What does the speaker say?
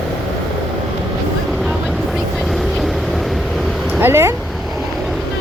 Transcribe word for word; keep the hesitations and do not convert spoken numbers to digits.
Alin?